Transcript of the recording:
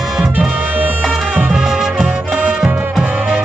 (no speech)